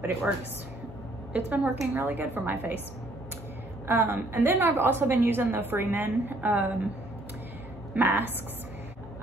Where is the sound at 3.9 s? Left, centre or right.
Right.